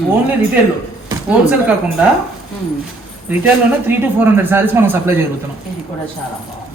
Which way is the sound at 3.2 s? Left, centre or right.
Centre.